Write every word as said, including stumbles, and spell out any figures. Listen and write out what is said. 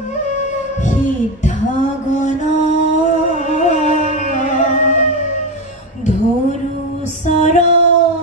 সিদ্ধগণ ধৰু চৰণ।